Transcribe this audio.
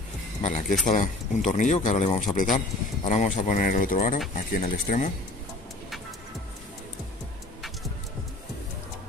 Vale, aquí está un tornillo que ahora le vamos a apretar. Ahora vamos a poner el otro aro aquí en el extremo.